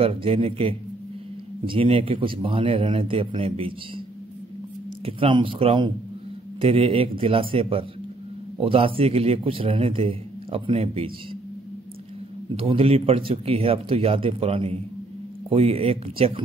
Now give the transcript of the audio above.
कर जीने के कुछ बहाने रहने दे अपने बीच। कितना मुस्कुराऊं तेरे एक दिलासे पर, उदासी के लिए कुछ रहने दे अपने बीच। धुंधली पड़ चुकी है अब तो यादें पुरानी, कोई एक जख्म।